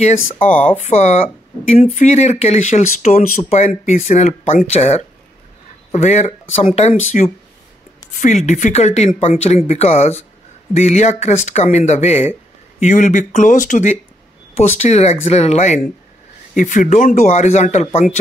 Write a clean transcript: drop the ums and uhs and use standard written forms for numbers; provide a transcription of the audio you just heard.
Case of inferior calyceal stone supine PCNL puncture, where sometimes you feel difficulty in puncturing because the iliac crest come in the way, you will be close to the posterior axillary line. If you don't do horizontal puncture,